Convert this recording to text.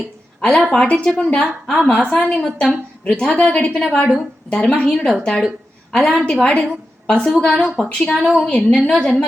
అలా పాటించకుండా ఆ మాసాన్ని మొత్తం వృధాగా గడిపిన వాడు ధర్మహీనుడవుతాడు. అలాంటి వాడు పశువుగానో పక్షిగానో ఎన్నెన్నో జన్మలు.